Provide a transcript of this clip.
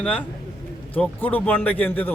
తొక్కుడు బండకి ఎంత.